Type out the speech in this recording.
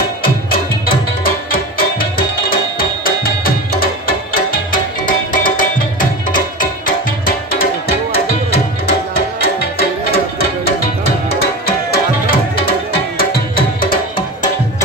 (no speech)